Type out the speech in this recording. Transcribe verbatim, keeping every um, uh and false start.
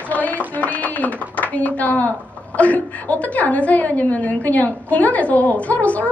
저희 둘이 그러니까 어떻게 아는 사이였냐면은 그냥 공연에서 서로 솔로.